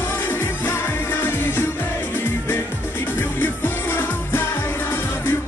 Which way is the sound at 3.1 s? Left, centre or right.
Left.